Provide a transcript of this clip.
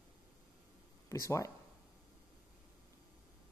Please wait.